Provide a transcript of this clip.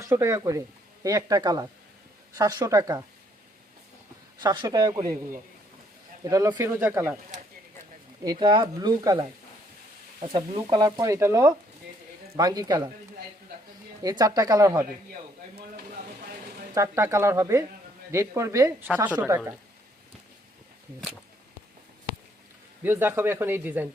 700 টাকা করে। এই একটা কালার 700 টাকা, 700 টাকা করে এগুলো। এটা হলো ফিরোজা কালার, এটা ব্লু কালার। আচ্ছা, ব্লু কালার পর এটা হলো বাঙ্গি কালার। এই চারটা কালার হবে, চারটা কালার হবে। রেট পড়বে 700 টাকা। ঠিক আছে। ভিউয়ার্স, দেখাবে এখন এই ডিজাইন।